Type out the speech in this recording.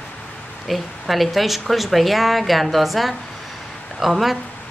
Plate ایش کلش به یک اندازه آمد.